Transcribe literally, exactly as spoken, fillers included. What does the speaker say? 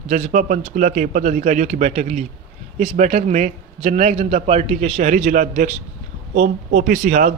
जजपा पंचकुला के पदाधिकारियों की बैठक ली। इस बैठक में जननायक जनता पार्टी के शहरी जिला अध्यक्ष ओम ओ पी सिहाग।